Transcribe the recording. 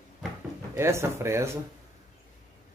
Essa fresa.